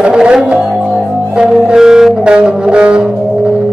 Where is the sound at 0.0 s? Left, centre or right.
Centre.